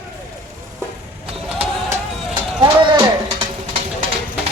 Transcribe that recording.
ಕೂಡಲೇ.